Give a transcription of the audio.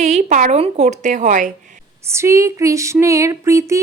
পালন করতে হয়। শ্রীকৃষ্ণের প্রীতি।